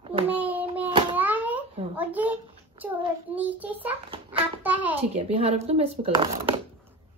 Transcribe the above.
मेरा है। हाँ। और ये नीचे से आता है। ठीक है, अब यहाँ रख दो, मैं इसमें कलर डाल दूँ।